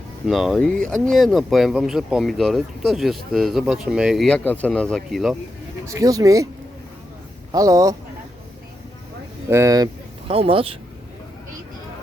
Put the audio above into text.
No i, a nie no, powiem wam, że pomidory tu też jest, zobaczymy, jaka cena za kilo. Excuse me. Hello. How much?